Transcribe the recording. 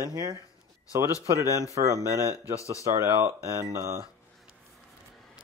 In here. So we'll just put it in for a minute just to start out, and